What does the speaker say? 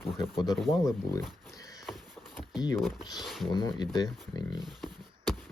Подарували були. І от воно іде мені.